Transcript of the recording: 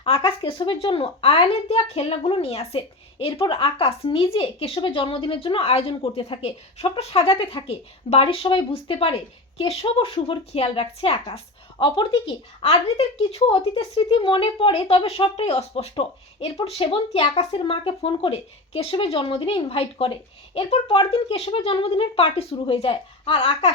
আকাশ কেশবের জন্য আয়ানের দেওয়া খেলনাগুলো নিয়ে আসে। এরপর আকাশ নিজে কেশবের জন্মদিনের জন্য আয়োজন করতে থাকে, সবটা সাজাতে থাকে। বাড়ির সবাই বুঝতে পারে কেশব ও শুভর খেয়াল রাখছে আকাশ। অপরদিকে আদ্রিতের কিছু অতীতের স্মৃতি মনে পড়ে, তবে সবটাই অস্পষ্ট। এরপর সেবন্তী আকাশের মাকে ফোন করে কেশবের জন্মদিনে ইনভাইট করে। এরপর পরদিন কেশবের জন্মদিনের পার্টি শুরু হয়ে যায় আর আকাশ।